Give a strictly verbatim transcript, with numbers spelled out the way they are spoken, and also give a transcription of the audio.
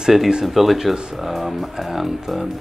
Cities and villages, um, and uh,